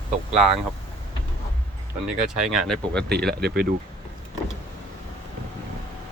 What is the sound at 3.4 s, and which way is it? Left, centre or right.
Speech, right.